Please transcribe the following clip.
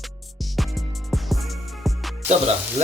Dobra,